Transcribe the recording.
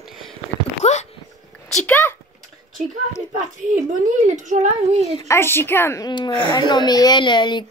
Quoi? Chica? Chica, elle est partie. Bonnie, il est toujours là? Oui, il est toujours Ah, Chica, ah non, mais elle, elle est.